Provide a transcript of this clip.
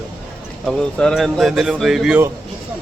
അപ്പോൾ സാറേ, എന്തെങ്കിലും റിവ്യൂ?